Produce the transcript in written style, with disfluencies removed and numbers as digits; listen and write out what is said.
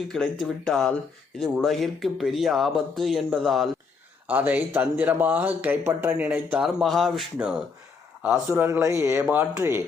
கிடைத்துவிட்டால் இது உலகிற்கு பெரிய ஆபத்து என்பதால் அதை தந்திரமாக கைப்பற்ற நினைத்தார் மகாவிஷ்ணு. அசுரர்களை ஏமாற்றி